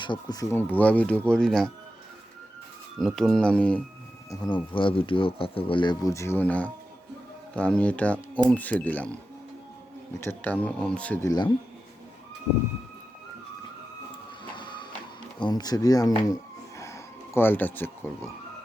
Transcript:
সব কিছু ভুয়া ভিডিও করি না, নতুন আমি এখনও ভুয়া ভিডিও কাকে বলে বুঝিও না। তো আমি এটা ওমসে দিলাম, মিটারটা আমি ওমসে দিলাম। ওমসে দিয়ে আমি কয়েলটা চেক করব।